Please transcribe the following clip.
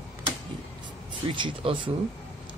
Switch it also.